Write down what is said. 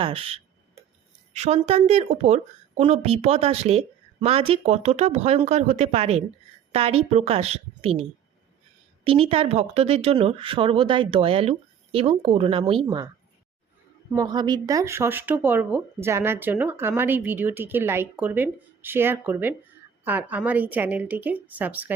সন্তানদের ওপর কোনো বিপদ আসলে মা যে কতটা ভয়ঙ্কর হতে পারেন তারই প্রকাশ তিনি। তিনি তার ভক্তদের জন্য সর্বদাই দয়ালু এবং করুণাময়ী মা। মহাবিদ্যার ষষ্ঠ পর্ব জানার জন্য আমার এই ভিডিওটিকে লাইক করবেন, শেয়ার করবেন আর আমার এই চ্যানেলটিকে সাবস্ক্রাইব।